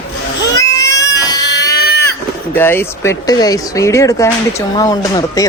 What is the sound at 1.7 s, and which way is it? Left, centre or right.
Sheep, left.